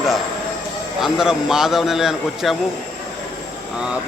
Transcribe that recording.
అందరం మాధవ నిలయానికి వచ్చాము.